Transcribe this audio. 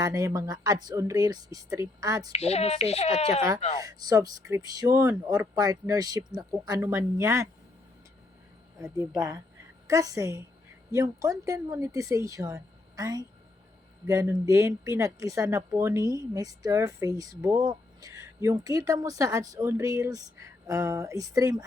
Na yung mga ads on Reels, stream ads, bonuses, at saka subscription or partnership na kung ano man yan. 'Di ba? Kasi yung content monetization ay ganun din, pinag-isa na po ni Mr. Facebook. Yung kita mo sa ads on Reels, stream.